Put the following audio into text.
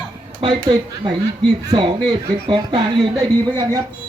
ไปติดหมาย22นี่เป็นกองกลางยืนได้ดีเหมือนกันครับ